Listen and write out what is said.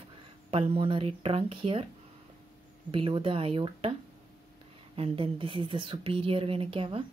pulmonary trunk here below the aorta, and then this is the superior vena cava.